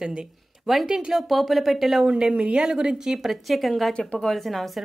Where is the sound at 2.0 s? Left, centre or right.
Right.